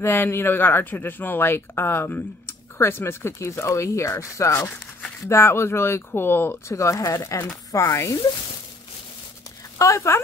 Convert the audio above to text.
Then, you know, we got our traditional, like, Christmas cookies over here. So that was really cool to go ahead and find. Oh, I found